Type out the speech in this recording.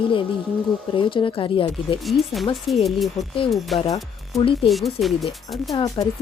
ಮಹಿಳೆಯಲ್ಲಿ ಇಂಗು ಪ್ರಯೋಜನಕಾರಿಯಾಗಿದೆ. ಈ ಸಮಸ್ಯೆಯಲ್ಲಿ ಹೊಟ್ಟೆ ಉಬ್ಬರ, ಹುಳಿತೇಗು ಸೇರಿದೆ. ಅಂತಹ ಪರಿಸ್ಥಿತಿ.